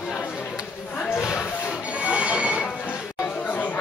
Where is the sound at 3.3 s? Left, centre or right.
Left.